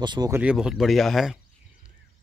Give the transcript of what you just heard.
पशुओं के लिए बहुत बढ़िया है।